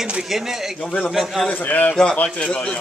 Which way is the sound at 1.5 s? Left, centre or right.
Left.